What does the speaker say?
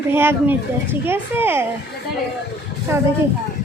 Bag নিতে, ঠিক আছে? তো দেখি।